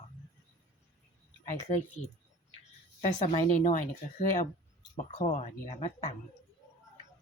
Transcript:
ไผเคยกิน แต่สมัยน้อยๆ นี่ก็เคยเอาบักข้อนี่ล่ะมาตำ